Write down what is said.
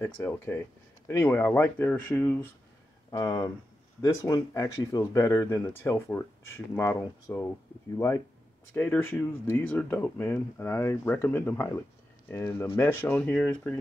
XLK. But anyway, I like their shoes. This one actually feels better than the Telfort shoe model. So if you like skater shoes, these are dope, man. And I recommend them highly. And the mesh on here is pretty